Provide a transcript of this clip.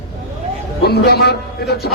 বন্ধুরা আমার, এটা।